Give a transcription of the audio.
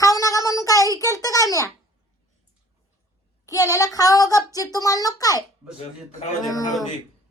खाऊ नका म्हणून काय केलं काय म्या केलेलं खाऊ गपचीप, तुम्हाला नको काय? खाऊ दे, खाऊ दे.